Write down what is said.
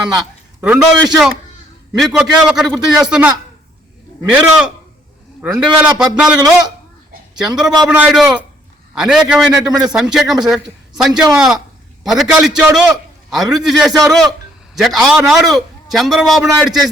అన్న. రెండో విషయం మీకు ఒకే ఒకటి గుర్తు చేస్తున్నా, మీరు 2014లో చంద్రబాబు నాయుడు అనేకమైనటువంటి సంక్షేమ పథకాలు ఇచ్చాడు, అభివృద్ధి చేశారు. ఆనాడు చంద్రబాబు నాయుడు చేసిన